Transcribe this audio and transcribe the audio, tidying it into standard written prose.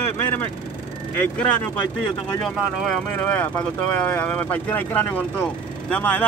Míreme, el cráneo partido tengo yo, hermano, vea, mire, vea, para que usted vea, vea, me partieron el cráneo con todo. De maldad.